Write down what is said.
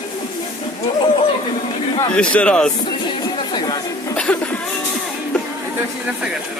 Jeszcze raz. To się nie da przegrać. To się nie da przegrać.